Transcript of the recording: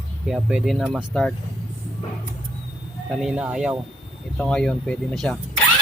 Kaya pwede na ma-start. Kanina ayaw. Ito ngayon pwede na siya.